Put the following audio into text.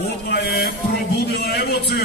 Odmah je probudila emociju.